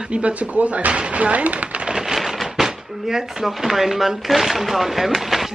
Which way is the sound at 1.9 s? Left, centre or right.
Centre.